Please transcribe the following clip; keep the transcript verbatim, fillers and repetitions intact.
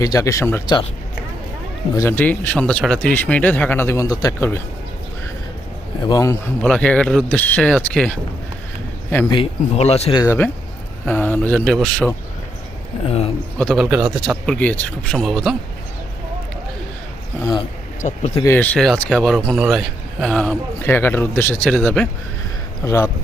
জাকির সম্রাট চার। নৌযানটি সন্ধ্যা ছটা তিরিশ মিনিটে ঢাকা নদী বন্দর ত্যাগ করবে এবং ভোলা খেয়াঘাটের উদ্দেশ্যে আজকে এমভি ভোলা ছেড়ে যাবে। নৌযানটি অবশ্য গতকালকে রাতে চাঁদপুর গিয়েছে খুব সম্ভবত। চাঁদপুর থেকে এসে আজকে আবারও পুনরায় খেয়াঘাটের উদ্দেশ্যে ছেড়ে যাবে রাত।